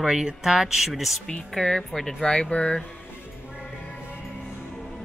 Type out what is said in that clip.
Already attached with the speaker for the driver.